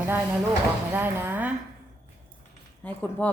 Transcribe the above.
ไม่ได้นะลูกออกไม่ได้นะ ให้คุณพ่อ